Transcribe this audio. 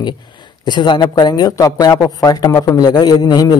जैसे sign up करेंगे तो आपको यहाँ पर फर्स्ट नंबर पर मिलेगा, यदि नहीं मिलता।